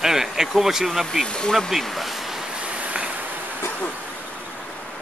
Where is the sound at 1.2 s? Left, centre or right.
Left.